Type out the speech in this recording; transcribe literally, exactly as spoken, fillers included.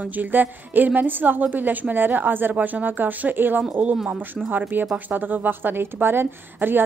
ildə erməni silahlı birləşmələri Azərbaycana qarşı elan olunmamış müharibəyə başladığı vaxtdan etibarən.